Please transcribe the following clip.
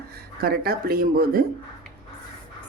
கரெக்டாக புளியும் போது.